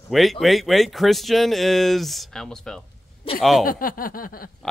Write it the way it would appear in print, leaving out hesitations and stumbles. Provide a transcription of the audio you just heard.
Wait, wait, wait. Christian is... I almost fell. Oh.